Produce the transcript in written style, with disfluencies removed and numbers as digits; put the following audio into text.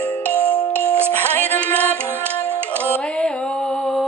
Mos më hajde mrapa.